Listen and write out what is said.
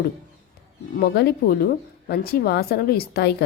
మొగలి పూలు మంచి వాసనలు ఇస్తాయి.